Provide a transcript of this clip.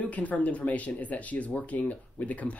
New confirmed information is that she is working with the